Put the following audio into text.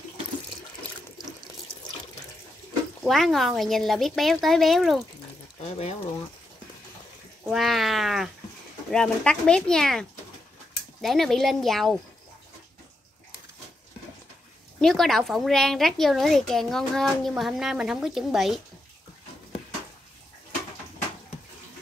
Quá ngon rồi, nhìn là biết béo tới béo luôn. Tới béo luôn á. Wow. Rồi mình tắt bếp nha, để nó bị lên dầu. Nếu có đậu phộng rang rắc vô nữa thì càng ngon hơn, nhưng mà hôm nay mình không có chuẩn bị.